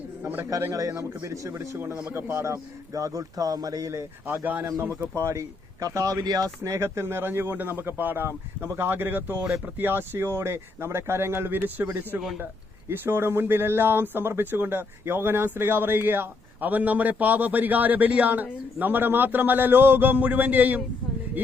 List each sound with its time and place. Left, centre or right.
0.2 s a man's voice: right
0.7 s a man's voice: right
4.3 s speech: right
4.8 s a man's voice: right
6.6 s speech: right